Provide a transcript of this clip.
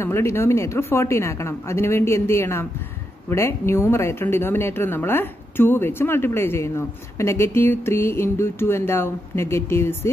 നമ്മൾ ഡിനോമിനേറ്റർ 14 ആക്കണം. അതിനുവേണ്ടി എന്ത് ചെയ്യണം? ഇവിടെ ന്യൂമറേറ്ററും ഡിനോമിനേറ്ററും നമ്മൾ 2 വെച്ച് മൾട്ടിപ്ലൈ ചെയ്യുന്നു. അപ്പം -3 × 2 എന്താവും? -6.